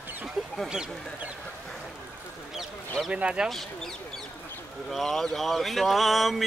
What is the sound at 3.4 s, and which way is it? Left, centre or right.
Speech, centre.